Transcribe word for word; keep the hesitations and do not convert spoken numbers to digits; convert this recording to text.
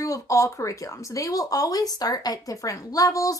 Of all curriculums. They will always start at different levels.